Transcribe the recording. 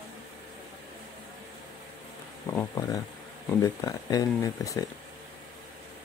Vamos para donde está el NPC.